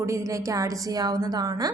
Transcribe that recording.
കൂടി ഇതിലേക്ക് ആഡ് ചെയ്യാവുന്നതാണ്.